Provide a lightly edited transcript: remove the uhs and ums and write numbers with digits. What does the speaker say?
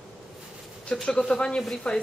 Czy przygotowanie briefa jest